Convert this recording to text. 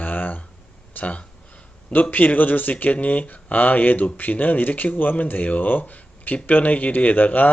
자, 높이 읽어줄 수 있겠니? 아, 얘 높이는 이렇게 구하면 돼요. 빗변의 길이에다가